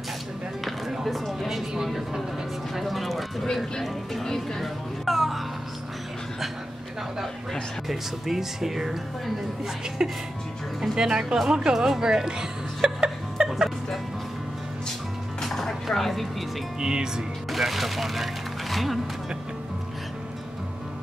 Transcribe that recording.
I think this one is longer. I don't know where. The pinky is done. Okay, so these here. And then our glove will go over it. I tried. Easy peasy. Easy. That cup on there. I can.